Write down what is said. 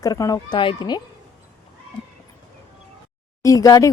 ಕರ್ಕೊಂಡು ಹೋಗ್ತಾ ಇದ್ದೀನಿ. ಈ ಗಾಡಿ.